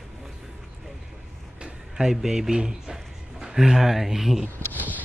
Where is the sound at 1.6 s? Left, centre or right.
Centre.